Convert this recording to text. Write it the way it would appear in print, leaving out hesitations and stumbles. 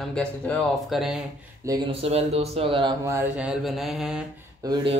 हम कैसे जो है ऑफ़ करें। लेकिन उससे पहले दोस्तों, अगर आप हमारे चैनल पर नए हैं तो वीडियो।